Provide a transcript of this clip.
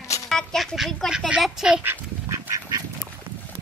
আজকে শুটিং করতে যাচ্ছে।